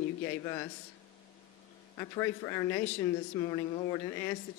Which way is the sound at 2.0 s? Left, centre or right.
Centre.